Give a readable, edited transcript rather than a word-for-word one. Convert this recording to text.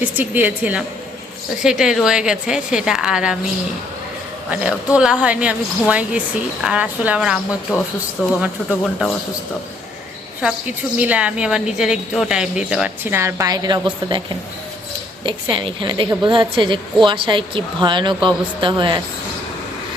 Lipstick দিয়েছিলাম, তো সেটাই রয়ে গেছে, সেটা আর আমি মানে তোলা হয়নি, আমি ঘুমাই গেছি। আর আসলে আমার আম্মু একটু অসুস্থ, আমার ছোটো বোনটাও অসুস্থ, সব কিছু মিলে আমি আমার নিজের একটুও টাইম দিতে পারছি না। আর বাইরের অবস্থা দেখেন, দেখছেন এখানে দেখে বোঝা যাচ্ছে যে কুয়াশায় কি ভয়ানক অবস্থা হয়ে আসছে।